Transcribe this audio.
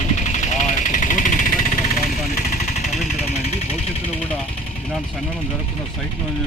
ఆ యొక్క బోటును సురక్షిత ప్రాంతానికి తరలించడమైంది. భవిష్యత్తులో కూడా ఇలాంటి సంఘటనలు జరగకుండా సైక్లోన్.